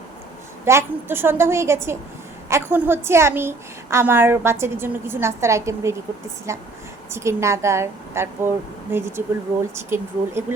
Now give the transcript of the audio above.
তো এখন তো সন্ধ্যা হয়ে গেছে। এখন হচ্ছে আমি আমার বাচ্চাদের জন্য কিছু নাস্তার আইটেম রেডি করতেছিলাম। চিকেন নাগার, তারপর vegetable roll, chicken roll, এগুলো।